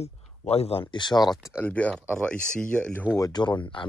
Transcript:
وأيضا إشارة البئر الرئيسية اللي هو جرن.